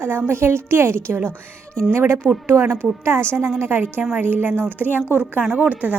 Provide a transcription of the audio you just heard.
അതാകുമ്പോൾ ഹെൽത്തി ആയിരിക്കുമല്ലോ. ഇന്നിവിടെ പുട്ടുമാണ്. പുട്ട് ആശാൻ അങ്ങനെ കഴിക്കാൻ വഴിയില്ലെന്നോർത്തിട്ട് ഞാൻ കുറുക്കാണ് കൊടുത്തത്.